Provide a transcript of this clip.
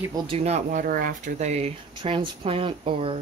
People do not water after they transplant or